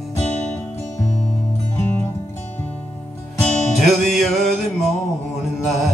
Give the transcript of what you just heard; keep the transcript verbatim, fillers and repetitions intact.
Till the early morning light.